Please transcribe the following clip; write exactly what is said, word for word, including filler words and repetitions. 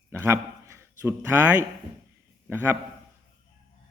นะครับ สุดท้าย นะครับ